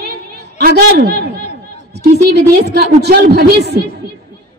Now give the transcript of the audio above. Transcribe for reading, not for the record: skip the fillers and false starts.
अगर किसी भी देश का उज्जवल भविष्य।